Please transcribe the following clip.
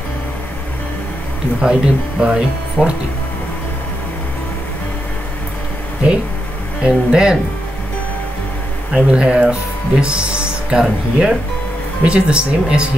divided by 40. Okay, and then I will have this current here, which is the same as